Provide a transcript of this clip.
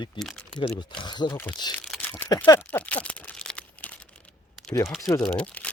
이끼 해가지고 다 써갖고 왔지. 그래야 확실하잖아요.